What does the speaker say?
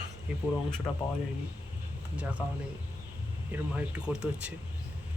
এই পুরো অংশটা পাওয়া যায়নি, যার কারণে এরমভাবে একটু করতে হচ্ছে।